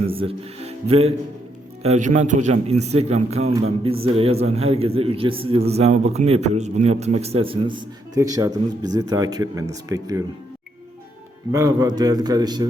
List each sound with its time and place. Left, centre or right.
0.0 s a man's voice: right
11.5 s a man's voice: centre